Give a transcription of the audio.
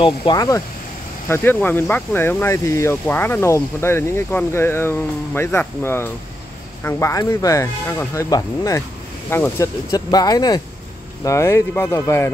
Nồm quá rồi. Thời tiết ngoài miền Bắc này hôm nay thì quá là nồm. Còn đây là những cái con máy giặt mà hàng bãi mới về, đang còn hơi bẩn này, đang còn chất bãi này. Đấy thì bao giờ về.